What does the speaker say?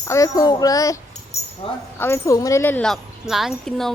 เอาไปผูกเลย ฮะ เอาไปผูกไม่ได้เล่นหรอกร้านกินนม